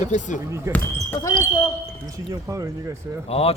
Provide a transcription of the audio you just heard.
패스. 의미가 나 살렸어. 유식이 형 파울 의미가 있어요. 아.